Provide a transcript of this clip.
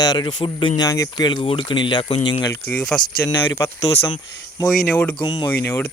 വേറൊരു ഫുഡും ഞാൻ ഗപ്പികൾക്ക് കൊടുക്കണില്ല. കുഞ്ഞുങ്ങൾക്ക് ഫസ്റ്റ് തന്നെ ഒരു 10 ദിവസം മൊയിനെ കൊടുക്കും. മൊയിനെ.